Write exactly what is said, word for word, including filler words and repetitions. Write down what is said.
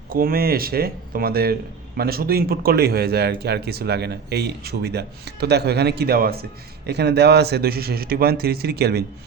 কমে এসে তোমাদের মানে শুধু ইনপুট করলেই হয়ে যায় আর কি, আর কিছু লাগে না, এই সুবিধা। তো দেখো এখানে কি দেওয়া আছে, এখানে দেওয়া আছে দুশো ছেষট্টি point three three kelvin.